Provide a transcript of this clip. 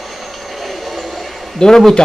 Dove lo buttiamo?